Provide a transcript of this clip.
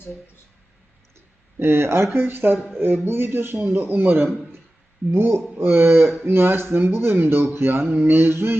Arkadaşlar, bu video sonunda umarım bu üniversitenin bu bölümünde okuyan mezun